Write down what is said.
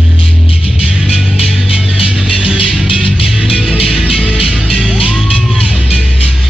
(no speech)